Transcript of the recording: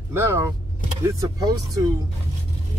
Now, it's supposed to.